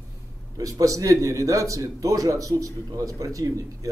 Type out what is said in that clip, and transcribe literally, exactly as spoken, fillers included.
То есть в последней редакции тоже отсутствует у нас противник. И